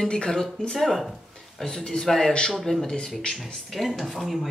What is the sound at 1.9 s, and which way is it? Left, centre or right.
Speech, centre.